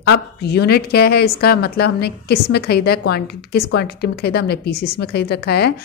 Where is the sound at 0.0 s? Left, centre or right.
Left.